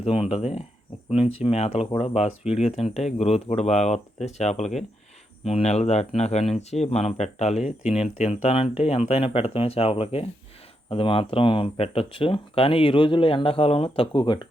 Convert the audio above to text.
ఉంటుంది. ఇప్పుడు నుంచి మేతలు కూడా బాగా స్పీడ్గా తింటే గ్రోత్ కూడా బాగా వస్తుంది చేపలకి. 3 నెలలు దాటినా కాడి నుంచి మనం పెట్టాలి. తింటానంటే ఎంతైనా పెడతామే చేపలకి, అది మాత్రం పెట్టచ్చు. కానీ ఈ రోజుల్లో ఎండాకాలంలో తక్కువ కట్టుకో.